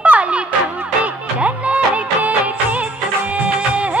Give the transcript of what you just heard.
बाली टूटी चने के खेत में।